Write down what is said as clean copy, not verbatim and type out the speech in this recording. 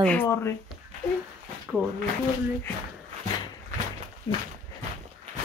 Corre, corre, corre.